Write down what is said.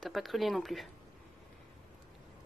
T'as pas de collier non plus.